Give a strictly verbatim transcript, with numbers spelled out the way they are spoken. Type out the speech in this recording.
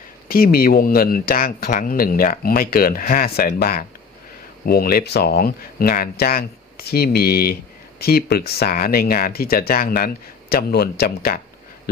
ที่มีวงเงินจ้างครั้งหนึ่งเนี่ยไม่เกิน ห้าแสน บาท วงเล็บ สอง งานจ้างที่มีที่ปรึกษาในงานที่จะจ้างนั้นจำนวนจำกัด